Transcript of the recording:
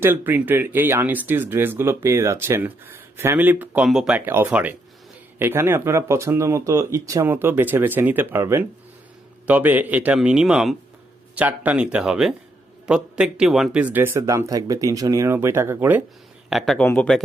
Digital প্রিন্টের এই unstitch ড্রেসগুলো পেয়ে যাচ্ছেন family combo pack অফারে। এখানে আপনারা পছন্দ মতো, ইচ্ছা মতো বেছে বেছে নিতে পারবেন। তবে এটা মিনিমাম চারটা নিতে হবে। প্রত্যেকটি ওয়ান পিস ড্রেসের দাম থাকবে 399 টাকা করে। একটা কম্বো প্যাকে।